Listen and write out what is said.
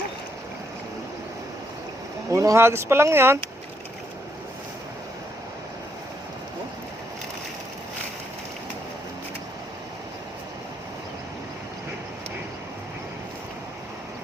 Unang hagis pa lang yan.